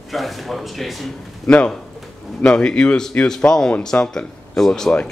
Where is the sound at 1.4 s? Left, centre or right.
Centre.